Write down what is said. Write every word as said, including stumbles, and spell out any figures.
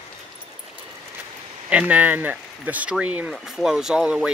And then the stream flows all the way.